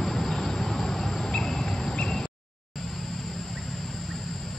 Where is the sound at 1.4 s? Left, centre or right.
Centre.